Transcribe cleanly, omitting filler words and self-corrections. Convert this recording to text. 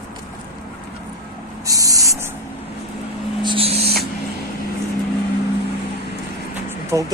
Tavuklar.